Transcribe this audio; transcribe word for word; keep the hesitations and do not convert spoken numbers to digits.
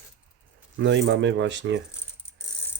No i mamy właśnie.